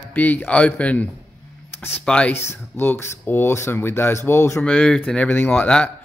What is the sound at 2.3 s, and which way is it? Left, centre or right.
Speech, left.